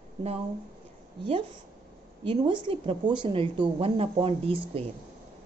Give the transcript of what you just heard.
Now F inversely proportional to 1 upon d square.